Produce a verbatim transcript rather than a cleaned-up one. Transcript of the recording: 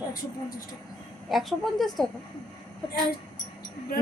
একশো পঞ্চাশ টাকা। একশো পঞ্চাশ টাকা।